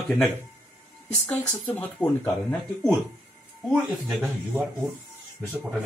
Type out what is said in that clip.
के नगर। इसका एक सबसे महत्वपूर्ण कारण है कि उर एक जगह है, UR उर, मेसोपोटामिया।